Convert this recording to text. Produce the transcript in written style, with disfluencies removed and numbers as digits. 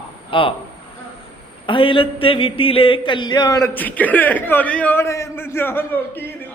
ആ അയലത്തെ വീട്ടിലെ കല്യാണ ചിക്കനെ കൊതിയോടെ എന്ന് ഞാൻ നോക്കി.